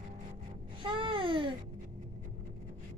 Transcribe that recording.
He.